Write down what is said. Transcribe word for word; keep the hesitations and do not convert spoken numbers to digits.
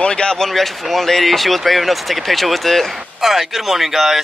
Only got one reaction from one lady. She was brave enough to take a picture with it. Alright, good morning, guys.